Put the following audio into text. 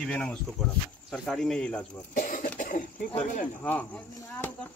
Venom उसको पड़ा था, सरकारी में ही इलाज हुआ। ठीक हो गया? हाँ।